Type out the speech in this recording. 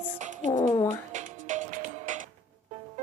Semua.